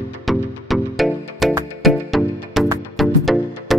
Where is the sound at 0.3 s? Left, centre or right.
Centre.